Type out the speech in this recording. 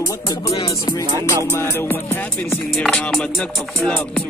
What the grass brings, and no matter what happens in here, I'm nagpa-fluctuate.